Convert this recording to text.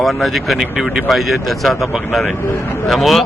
गावांना जी कनेक्टिव्हिटी पाहिजे त्याचं आता बघणार आहे. त्यामुळं.